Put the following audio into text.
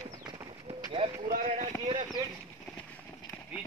Gap पूरा रहना चाहिए रे फिट।